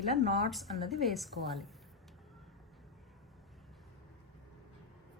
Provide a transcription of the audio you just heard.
ఇలా నాట్స్ అన్నది వేసుకోవాలి.